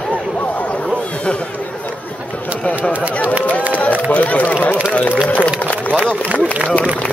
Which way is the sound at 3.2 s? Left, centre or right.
Left.